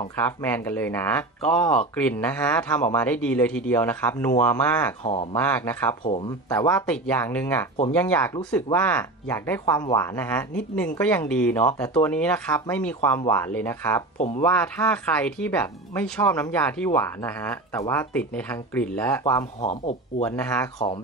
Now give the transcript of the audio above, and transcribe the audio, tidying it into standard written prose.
ของ Craftman กันเลยนะ ก็กลิ่นนะฮะทำออกมาได้ดีเลยทีเดียวนะครับ นัวมากหอมมากนะครับผมแต่ว่าติดอย่างหนึ่งอ่ะผมยังอยากรู้สึกว่าอยากได้ความหวานนะฮะนิดนึงก็ยังดีเนาะแต่ตัวนี้นะครับไม่มีความหวานเลยนะครับผมว่าถ้าใครที่แบบไม่ชอบน้ำยาที่หวานนะฮะแต่ว่าติดในทางกลิ่นและความหอมอบอวนนะฮะของ